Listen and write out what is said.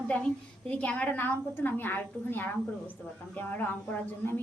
আমি যদি ক্যামেরাটা না অন করতাম, আমি আর একটুখানি আরাম করে বসতে পারতাম। ক্যামেরাটা অন করার জন্য আমি।